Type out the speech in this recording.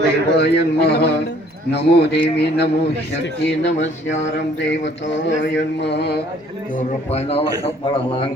देवाय नमः. नमो देवी नमो शक्ती नमस्कारं देवताय नमः. 2 रुपयाला कपाळाला.